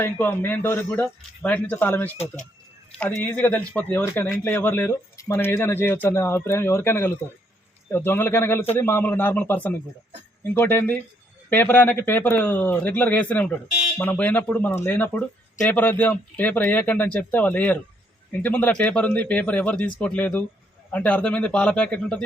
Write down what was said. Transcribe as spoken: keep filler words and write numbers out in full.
ఇంకో మెయిన్ డోర్కి కూడా బయట నుంచి తాళం వేసిపోతాం. అది ఈజీగా తెలిసిపోతుంది ఎవరికైనా. ఇంట్లో ఎవరు లేరు, మనం ఏదైనా చేయొచ్చు అనే అభిప్రాయం ఎవరికైనా కలుగుతుంది, దొంగలకైనా కలుగుతుంది, మామూలుగా నార్మల్ పర్సన్కి కూడా. ఇంకోటి ఏంది, పేపర్ ఆయనకి పేపర్ రెగ్యులర్గా వేస్తూనే ఉంటాడు. మనం పోయినప్పుడు, మనం లేనప్పుడు పేపర్ వద్ద పేపర్ వేయకండి అని చెప్తే వాళ్ళు వేయరు. ఇంటి ముందర పేపర్ ఉంది, పేపర్ ఎవరు తీసుకోవట్లేదు అంటే అర్థమైంది, పాల ప్యాకెట్ ఉంటుంది.